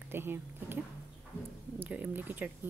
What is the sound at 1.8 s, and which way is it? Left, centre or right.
Speech, right.